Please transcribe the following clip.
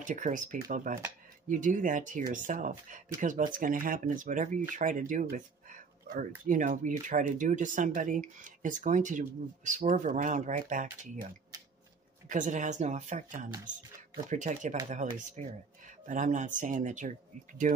To curse people, but you do that to yourself, because what's going to happen is whatever you try to do with, or, you know, you try to do to somebody, it's going to swerve around right back to you, because it has no effect on us. We're protected by the Holy Spirit. But I'm not saying that you're doing.